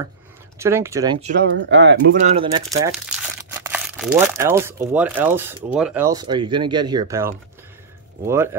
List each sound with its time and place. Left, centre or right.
0.6 s speech: centre
1.2 s speech: right
2.2 s speech: centre